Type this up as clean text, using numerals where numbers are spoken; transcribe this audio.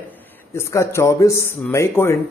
इसका 24 मई को।